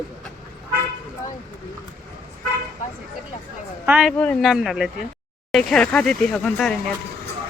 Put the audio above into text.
પાણીપુરી નામ ના લેતી. એ ખેર ખાધી હતી, હગન તારી હતી.